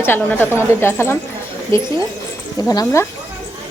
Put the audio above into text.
চালনাটা তোমাদের দেখালাম, দেখিয়ে এবার আমরা।